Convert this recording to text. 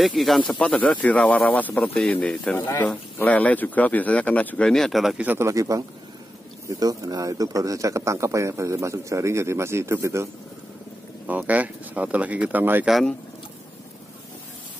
Ikan sepat adalah di rawa-rawa seperti ini, dan lele juga biasanya kena juga. Ini ada lagi satu lagi Bang. Itu, nah itu baru saja ketangkap ya, baru masuk jaring, jadi masih hidup itu. Oke, satu lagi kita naikkan.